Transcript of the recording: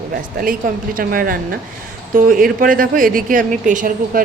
ব্যাস, তাহলেই কমপ্লিট আমার রান্না। তো এরপরে দেখো এদিকে আমি প্রেশার কুকার।